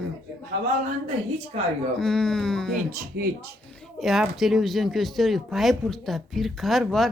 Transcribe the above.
Havaalanında hiç kar yok. Hiç, hiç. Ya bu televizyon gösteriyor. Bayburt'ta bir kar var.